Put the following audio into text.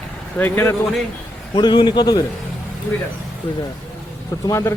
তো এখানে তো মুড়ি ঘুগনি কত করে? 20 টাকা। 20 টাকা। তো তোমাদের।